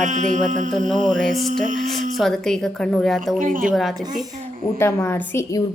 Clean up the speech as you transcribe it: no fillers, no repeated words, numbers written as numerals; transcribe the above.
ಮಾಡ್ತಿದ್ದೆ. ಇವತ್ತಂತೂ no rest. So ಅದಕ್ಕೆ ಈಗ ಕಣ್ಣು ಉರಿಯಾತವು, ನಿದ್ದೆ ಬರಾತೈತಿ. ಊಟ ಮಾಡಿಸಿ ಇವ್ರು.